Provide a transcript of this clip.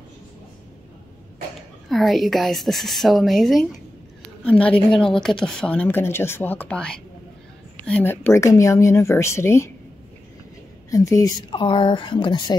All right, you guys, this is so amazing. I'm not even going to look at the phone. I'm going to just walk by. I'm at Brigham Young University, and these are, I'm going to say